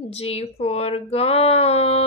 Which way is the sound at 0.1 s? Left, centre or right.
Left.